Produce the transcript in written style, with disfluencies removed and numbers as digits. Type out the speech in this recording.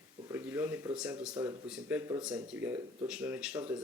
Определенный процент оставлять, допустим, 5%. Я точно не читав той.